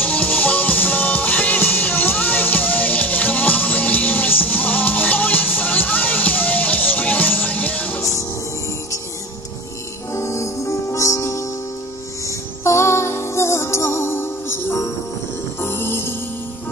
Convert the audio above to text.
Move on the floor. Baby, I like it. Come on and give me some more. Oh yes, I like it. Screaming like never. Say, can you see by the dawn's early?